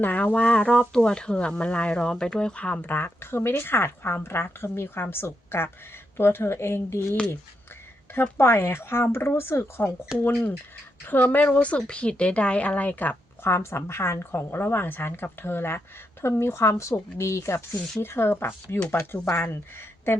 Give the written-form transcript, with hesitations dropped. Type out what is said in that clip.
นะว่ารอบตัวเธอมันรายล้อมไปด้วยความรัก เธอไม่ได้ขาดความรัก เธอมีความสุขกับตัวเธอเองดี เธอปล่อยความรู้สึกของคุณ เธอไม่รู้สึกผิดใดๆอะไรกับความสัมพันธ์ของระหว่างฉันกับเธอแล้ว เธอมีความสุขดีกับสิ่งที่เธอแบบอยู่ปัจจุบันเต็ม